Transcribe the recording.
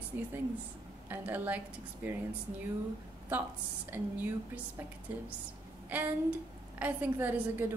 New things, and I like to experience new thoughts and new perspectives. And I think that is a good